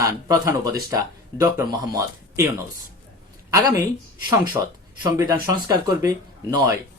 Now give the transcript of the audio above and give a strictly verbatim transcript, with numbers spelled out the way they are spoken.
প্রধান উপদেষ্টা ডক্টর মোহাম্মদ ইউনূস। আগামী সংসদ সংবিধান সংস্কার করবে নয়।